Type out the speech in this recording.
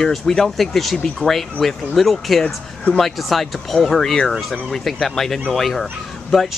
We don't think that she'd be great with little kids who might decide to pull her ears, and we think that might annoy her. But